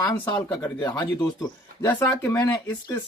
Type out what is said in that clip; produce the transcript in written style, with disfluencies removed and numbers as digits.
5 साल का कर दिया। हाँ जी दोस्तों, जैसा कि मैंने इसके